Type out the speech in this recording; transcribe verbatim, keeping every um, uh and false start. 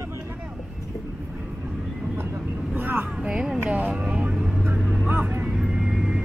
Ayun, ang dami.